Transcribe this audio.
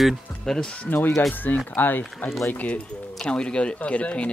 Let us know what you guys think. I like it. Can't wait to get it painted.